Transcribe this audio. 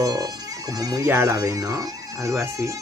Como muy árabe, ¿no? Algo así.